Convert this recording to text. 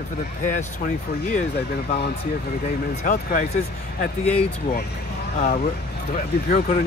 For the past 24 years, I've been a volunteer for the Gay Men's Health Crisis at the AIDS Walk. The Imperial Court.